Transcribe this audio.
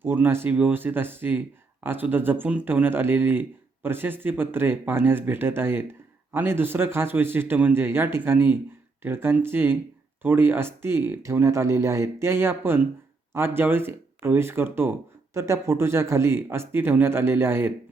पूर्ण अशी व्यवस्थित अशी आजसुद्धा जपून ठेवण्यात आलेली प्रशस्तीपत्रे पाहण्यास भेटत आहेत. आणि दुसरं खास वैशिष्ट्य म्हणजे या ठिकाणी टिळकांची थोडी अस्थी ठेवण्यात आलेली आहेत. त्याही आपण आज ज्यावेळेस प्रवेश करतो तर त्या फोटोच्या खाली अस्थी ठेवण्यात आलेल्या आहेत.